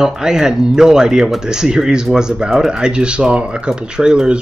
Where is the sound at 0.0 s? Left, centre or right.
Centre.